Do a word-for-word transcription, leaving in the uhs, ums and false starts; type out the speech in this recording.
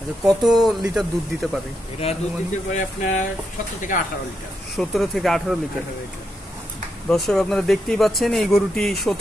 আচ্ছা, কত লিটার দুধ দিতে পারে? এটা দুধ দিতে পারে আপনার সতেরো থেকে আঠারো লিটার। সতেরো থেকে আঠারো লিটার। দর্শক আপনারা দেখতেই পাচ্ছেন এই গরুটি।